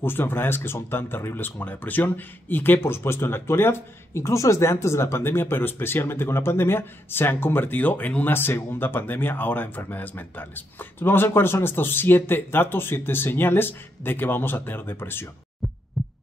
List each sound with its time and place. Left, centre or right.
0.0 s speech: left
16.0 s heart sounds: centre